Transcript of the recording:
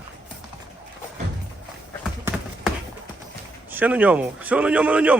Ще на ньому. Все на ньому, на ньому.